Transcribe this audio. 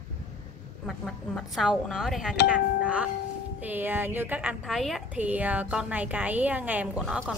Mặt sau của nó đây ha các anh. Đó. Thì như các anh thấy á, thì con này cái ngàm của nó còn.